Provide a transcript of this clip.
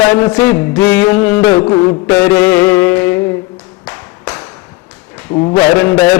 സിദ്ധിയുണ്ടോ കൂട്ടരെ? വരണ്ട.